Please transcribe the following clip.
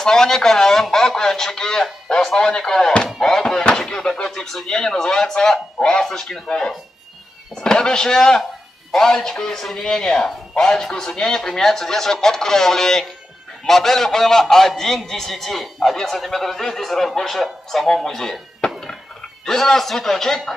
Основание колонн, балкончики. У основания колонн балкончики. Вот такой тип соединения называется ласточкин хвост. Следующее — пальчиковые соединения. Пальчиковые соединения применяются здесь вот под кровлей. Модель выполнена 1 к 10. 1 сантиметр здесь, 10 раз больше в самом музее. Здесь у нас цветочек.